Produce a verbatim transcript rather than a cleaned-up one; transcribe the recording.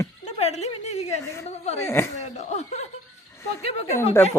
എന്റെ പെടലി പിന്നെ ഇരിക്കുക, എന്നെ കൊണ്ടൊന്നും പറയുന്നത് കേട്ടോ. പൊക്കെ പൊക്കെ. എന്റെ.